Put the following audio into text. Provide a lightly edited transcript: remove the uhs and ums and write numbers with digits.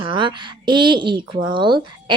A equal.